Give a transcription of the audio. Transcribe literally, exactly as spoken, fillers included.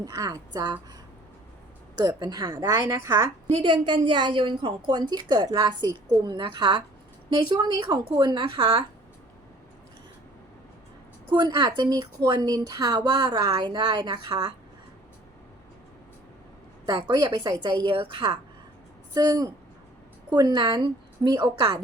อาจจะ เกิดปัญหาได้นะคะ ในเดือนกันยายนของคนที่เกิดราศีกุมนะคะ ในช่วงนี้ของคุณนะคะ คุณอาจจะมีคนนินทาว่าร้ายได้นะคะ แต่ก็อย่าไปใส่ใจเยอะค่ะ ซึ่ง คุณนั้นมีโอกาส